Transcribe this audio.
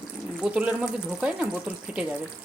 বোতলের মধ্যে ঢোকাই না, বোতল ফেটে যাবে।